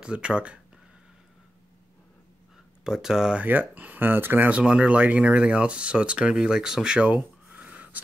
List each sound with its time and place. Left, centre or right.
0.0 s speech: centre
2.8 s speech: centre
3.3 s speech: right
4.6 s speech: centre